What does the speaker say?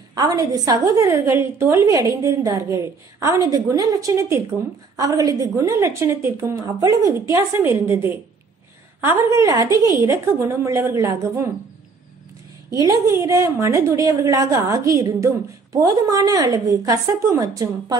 அவனது சகோதரர்கள் தோல்வி அடைந்திருந்தார்கள். அவனது குணலட்சணத்திற்கும் அவர்களது குணலட்சணத்திற்கும் அவ்வளவு வித்தியாசம் இருந்தது. அவர்கள் அதிக இரக்க குணமுள்ளவர்களாகவும் இலகுகிற மனதுடையவர்களாக ஆகியிருந்தும் போதுமான அளவு கசப்பு மற்றும்